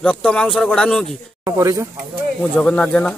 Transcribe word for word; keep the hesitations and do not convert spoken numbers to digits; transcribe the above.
ରକ୍ତ ମାଂସର ଗଢ଼ା ନୁହଁ କି? ପରିଚୟ? ମୁଁ ଜଗନ୍ନାଥ ଜେନା।